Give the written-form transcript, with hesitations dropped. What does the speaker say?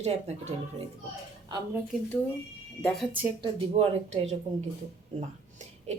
আপনাকে ডেলিভারি দিব। আমরা কিন্তু দেখাচ্ছি একটা, দিব আরেকটা, এরকম কিন্তু না।